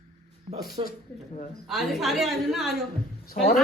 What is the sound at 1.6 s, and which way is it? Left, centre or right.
A woman's voice, centre.